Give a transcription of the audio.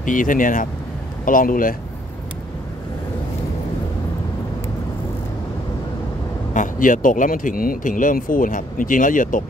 PE เส้นนี้นะครับ ก็ลองดูเลย เหยื่อตกแล้วมันถึงเริ่มฟู่นะครับจริงๆแล้วเหยื่อตก